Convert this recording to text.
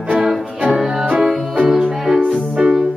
Of the yellow dress.